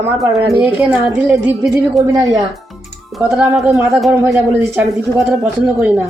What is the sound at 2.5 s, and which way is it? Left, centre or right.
A woman's voice, centre.